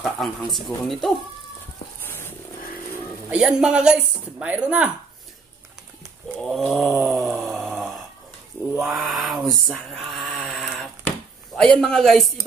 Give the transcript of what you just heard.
Kaanghang siguro nito. Ayan mga guys, mayroon na. Oh, wow, sarap. Ayan mga guys.